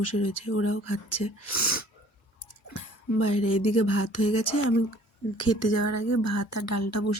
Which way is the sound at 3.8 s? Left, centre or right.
Left.